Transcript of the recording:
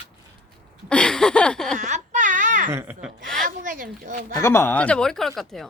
아빠! 까부가 좀 줘봐. 잠깐만. 진짜 머리카락 같아요.